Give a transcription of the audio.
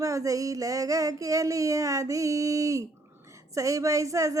भावजाई लग केली आधी. सईबाई.